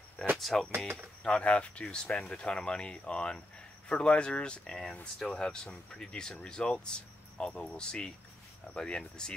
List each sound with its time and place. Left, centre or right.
0.2 s a sound: centre
0.7 s speech: right
1.2 s speech: left